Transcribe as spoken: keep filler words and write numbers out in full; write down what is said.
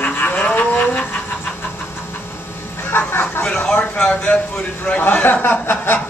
No. You better archive that footage right there.